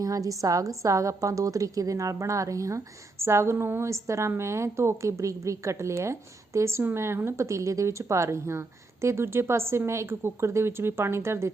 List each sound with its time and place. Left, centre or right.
0.0 s a woman's voice: right